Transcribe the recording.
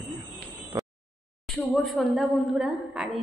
শুভ সন্ধ্যা বন্ধুরা। আর এই